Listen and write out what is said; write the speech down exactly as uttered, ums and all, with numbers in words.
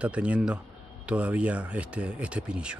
Está teniendo todavía este, este pinillo.